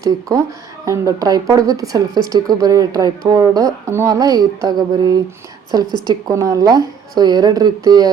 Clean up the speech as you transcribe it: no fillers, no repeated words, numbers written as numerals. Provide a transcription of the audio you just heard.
Stick and tripod with selfie stick. ಬರೀ ಟ್ರೈಪಾಡನು ಅಲ್ಲ, ಇತ್ತಾಗ ಬರೀ ಸೆಲ್ಫಿ ಸ್ಟಿಕ್ಕೂ ಅಲ್ಲ. ಸೊ ಎರಡು ರೀತಿ.